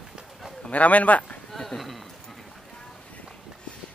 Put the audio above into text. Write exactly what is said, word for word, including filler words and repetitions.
Kameramen, Pak.